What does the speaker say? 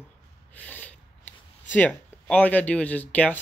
So yeah, all I gotta do is just gas.